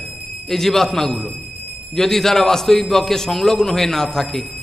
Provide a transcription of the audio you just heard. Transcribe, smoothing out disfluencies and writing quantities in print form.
এই জীবাত্মাগুলো, যদি তারা বাস্তবিক পক্ষে সংলগ্ন হয়ে না থাকে।